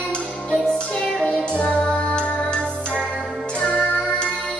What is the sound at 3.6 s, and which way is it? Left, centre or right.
Music, left.